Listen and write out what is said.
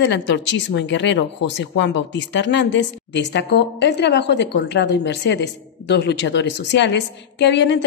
Del antorchismo en Guerrero, José Juan Bautista Hernández, destacó el trabajo de Conrado y Mercedes, dos luchadores sociales que habían